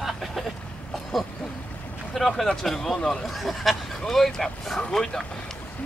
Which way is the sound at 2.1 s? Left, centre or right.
Centre.